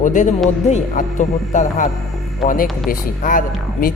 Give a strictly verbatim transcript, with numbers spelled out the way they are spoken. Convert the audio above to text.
ওদের মধ্যেই আত্মহত্যার হার অনেক বেশি। আর।